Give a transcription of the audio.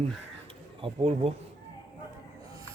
অপূর্ব।